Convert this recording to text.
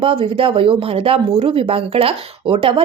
ವಿವಿಧ ವಯೋಮಾನದ ಮೂರು ವಿಭಾಗಗಳ ಓಟವನ್ನು.